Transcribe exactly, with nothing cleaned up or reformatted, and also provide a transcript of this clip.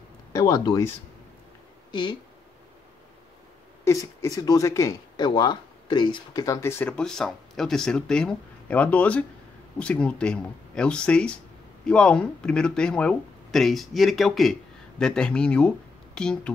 É o A dois. E esse, esse doze é quem? É o A três, porque ele está na terceira posição. É o terceiro termo, é o A doze. O segundo termo é o seis. E o A um, primeiro termo, é o três. E ele quer o quê? Determine o quinto.